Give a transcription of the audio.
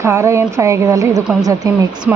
ಖಾರ ಏನು ಫ್ರೈ ಆಗಿದಲ್ಲ ರೀ, ಇದಕ್ಕೆ ಒಂದು ಸತಿ ಮಿಕ್ಸ್.